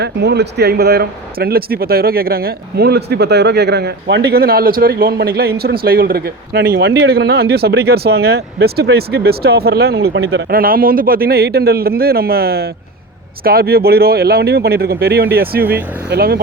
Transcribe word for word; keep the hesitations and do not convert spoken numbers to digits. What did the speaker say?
மூணு லட்சத்தி ஐம்பதாயிரம், ரெண்டு லட்சத்தி பத்தாயிரம் ரூபா கேட்குறாங்க. மூணு லட்சத்தி பத்தாயிரம் ரூபா கேட்குறாங்க. வண்டிக்கு வந்து நாலு லட்சம் வரைக்கும் லோன் பண்ணிக்கலாம். இன்சூரன்ஸ் லைவில் இருக்கு. நான் நீங்கள் வண்டி எடுக்கணும்னா அந்தியூர் சபரி கார்ஸ் வாங்க. பெஸ்ட் ப்ரைஸ்க்கு பெஸ்ட் ஆஃபரில் உங்களுக்கு பண்ணித்தரேன். ஆனால் நாம வந்து பார்த்தீங்கன்னா எயிட் ஹண்ட்ரட்லேருந்து நம்ம ஸ்கார்பியோ, பொலிரோ எல்லா வண்டியுமே பண்ணிட்டு இருக்கோம். பெரிய வண்டி, எஸ்யூவி எல்லாமே.